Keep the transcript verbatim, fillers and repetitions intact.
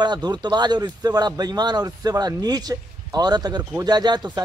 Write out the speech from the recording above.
बड़ा धूर्तबाज और इससे बड़ा बेईमान और इससे बड़ा नीच औरत अगर खोजा जाए तो।